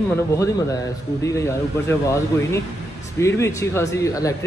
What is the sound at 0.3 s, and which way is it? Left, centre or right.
Speech, centre.